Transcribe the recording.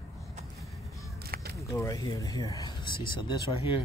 Go right here to here. See, so this right here.